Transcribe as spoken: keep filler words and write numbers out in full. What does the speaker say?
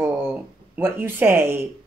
What you say.